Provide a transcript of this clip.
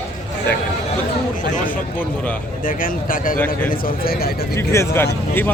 দেখেন প্রচুর দর্শক বন্ধুরা, দেখেন টাকা গোনাগুনি চলছে, গাড়িটা বিক্রি টিভিএস গাড়ি এই।